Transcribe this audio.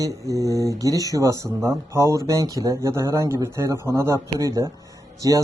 Giriş yuvasından power bank ile ya da herhangi bir telefon adaptörüyle cihaz.